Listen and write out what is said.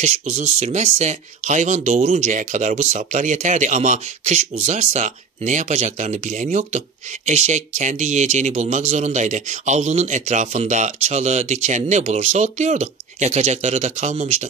Kış uzun sürmezse hayvan doğuruncaya kadar bu saplar yeterdi ama kış uzarsa ne yapacaklarını bilen yoktu. Eşek kendi yiyeceğini bulmak zorundaydı. Avlunun etrafında çalı, diken ne bulursa otluyordu. Yakacakları da kalmamıştı.